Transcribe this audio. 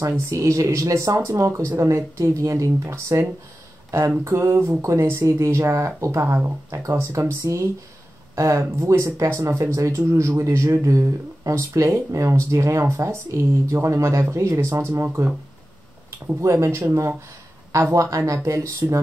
Ici. Et j'ai le sentiment que cette honnêteté vient d'une personne que vous connaissez déjà auparavant. D'accord? C'est comme si vous et cette personne, en fait, vous avez toujours joué le jeu de on se plaît, mais on se dit rien en face. Et durant le mois d'avril, j'ai le sentiment que vous pourrez éventuellement avoir un appel soudain.